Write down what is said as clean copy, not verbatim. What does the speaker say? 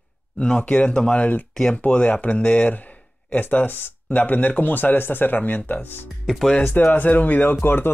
No quieren tomar el tiempo de aprender cómo usar estas herramientas. Y pues este va a ser un video corto.